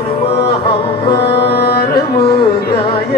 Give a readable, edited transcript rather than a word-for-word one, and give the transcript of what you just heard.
Hallarımı.